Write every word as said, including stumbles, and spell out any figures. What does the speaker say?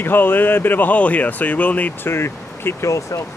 Hole, a bit of a hole here, so you will need to keep yourself